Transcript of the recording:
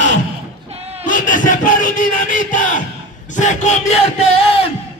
Donde se para un dinamita, se convierte en.